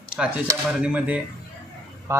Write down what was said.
काचेच्या भरणीमध्ये.